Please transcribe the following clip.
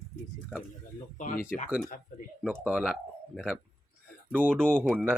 20ขึ้นแล้วก็นกต้อ 20ขึ้น ครับตัวนี้ นกต่อหลักนะครับ ดูหุ่นนะ